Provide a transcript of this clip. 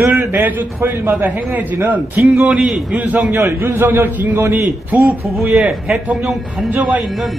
늘 매주 토요일마다 행해지는 김건희, 윤석열, 윤석열, 김건희 두 부부의 대통령 관저가 있는